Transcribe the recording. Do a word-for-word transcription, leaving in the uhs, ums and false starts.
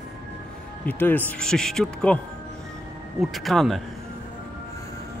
I to jest wszyściutko utkane.